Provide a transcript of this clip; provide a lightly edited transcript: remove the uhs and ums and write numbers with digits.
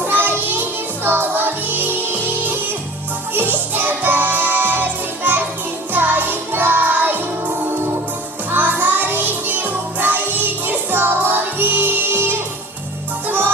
Україні солов'ї, і щебечуть без кінця і краю, а на рідній Україні солов'ї.